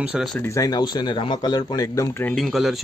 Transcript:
સરસ ડિઝાઇન આવશે અને રામા કલર પણ એકદમ ટ્રેન્ડિંગ કલર છે.